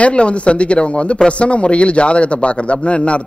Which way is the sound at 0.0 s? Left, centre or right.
Left.